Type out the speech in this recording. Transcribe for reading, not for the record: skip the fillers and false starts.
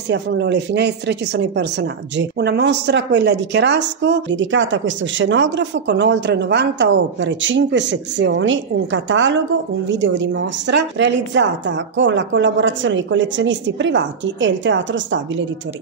Si aprono le finestre, ci sono i personaggi. Una mostra, quella di Cherasco, dedicata a questo scenografo con oltre 90 opere, 5 sezioni, un catalogo, un video di mostra, realizzata con la collaborazione di collezionisti privati e il Teatro Stabile di Torino.